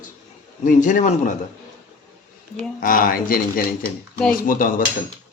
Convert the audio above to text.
ಇಂಚೆನೆ ಮನ್ಪುನದ. ಹಾ, ಇಂಚೆನೆ ಇಂಚೆನೆ ಇಂಚೆನೆ ಸ್ಮೂತ್ ಒಂದು ಬರ್ತದೆ.